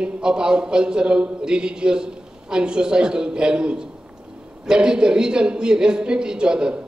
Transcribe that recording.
Of our cultural, religious and societal values. That is the reason we respect each other.